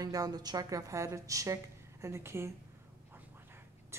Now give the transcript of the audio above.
Down the track of had a check and the king. One winner.